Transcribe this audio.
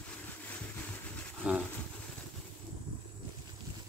Ha.